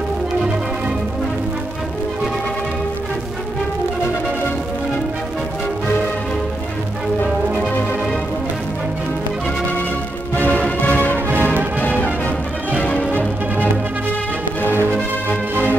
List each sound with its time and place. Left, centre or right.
10.3 s music: left